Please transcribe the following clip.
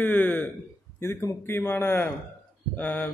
இதுக்கு முக்கியமான.